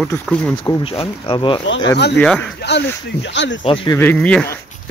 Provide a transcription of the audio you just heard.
Autos gucken uns komisch an, aber ja. Alles wegen dir, alles. Was für wegen mir.